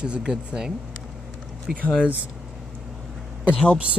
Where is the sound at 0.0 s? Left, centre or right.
Centre.